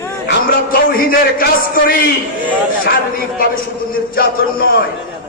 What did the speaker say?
আমরা তৌহিদের কাজ করি, শারীরিকভাবে শুধু নির্যাতন নয়।